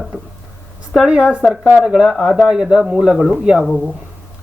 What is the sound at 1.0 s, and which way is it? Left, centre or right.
A man's voice, centre.